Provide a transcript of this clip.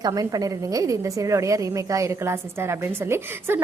Comment பண்ணியிருந்தீங்க, இது இந்த சீரியலோடைய ரீமேக்காக இருக்கலாம் சிஸ்டர் அப்படின்னு சொல்லி. ஸோ